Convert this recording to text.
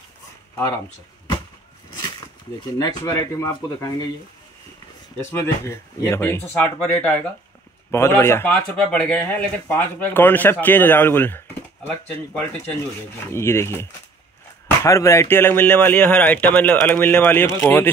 आराम से। देखिए नेक्स्ट वैरायटी हम आपको दिखाएंगे ये, इसमें देखिए ये 360 पर रेट आएगा। बहुत बढ़िया। 5 रुपए बढ़ गए हैं, लेकिन 5 रुपए कॉन्सेप्ट चेंज हो जाएगा बिल्कुल, अलग change, quality change हो जाएगी। ये देखिए हर वैरायटी अलग मिलने वाली है, हर आइटम अलग मिलने वाली है। बहुत ही।